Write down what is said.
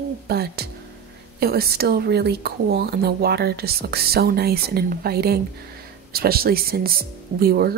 But it was still really cool, and the water just looks so nice and inviting, especially since we were